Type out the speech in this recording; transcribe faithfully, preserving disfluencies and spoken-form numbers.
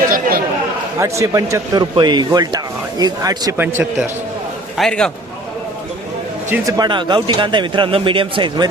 आठशे पंच्याहत्तर रुपये गोल्टा एक, आठशे पंच्याहत्तर. आहेरगाव चिंचपाडा गावठी कांदा आहे मित्रांनो, मीडियम साईज मध्ये.